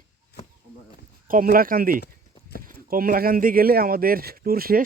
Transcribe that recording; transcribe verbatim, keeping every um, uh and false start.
কমলাকান্দি। কমলাকান্দি গেলে আমাদের ট্যুর শেষ।